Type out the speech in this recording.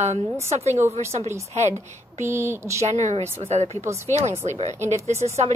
something over somebody's head. Be generous with other people's feelings, Libra. And if this is somebody